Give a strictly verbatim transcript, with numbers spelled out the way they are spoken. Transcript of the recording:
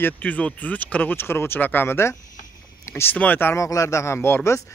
Yetti yuz o'ttiz uch qirq uch qirq uch raqamida. Ijtimoiy tarmoqlarda ham bormiz.